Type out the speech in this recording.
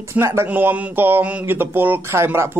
ថ្នាក់ដឹកនាំកងយុទ្ធពលខេមរៈ។